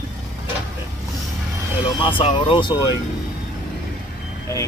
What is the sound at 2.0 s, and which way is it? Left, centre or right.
Speech, left.